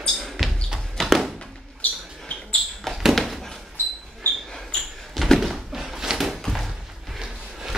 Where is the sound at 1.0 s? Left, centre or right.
Centre.